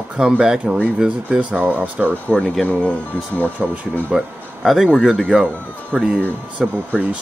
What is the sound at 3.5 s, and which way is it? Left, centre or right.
Speech, right.